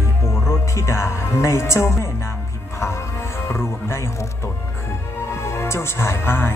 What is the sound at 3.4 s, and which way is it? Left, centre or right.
Speech, left.